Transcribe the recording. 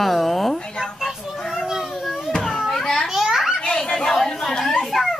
Oh. Kailangan patungan. Okay na? Okay.